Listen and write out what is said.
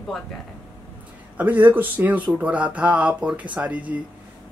बहुत प्यारा है। अभी जैसे कुछ सीन शूट हो रहा था, आप और खेसारी जी।